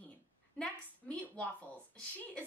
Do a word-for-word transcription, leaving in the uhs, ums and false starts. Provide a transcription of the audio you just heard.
Next, meet Waffles. She is